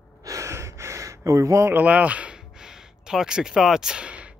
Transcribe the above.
And we won't allow toxic thoughts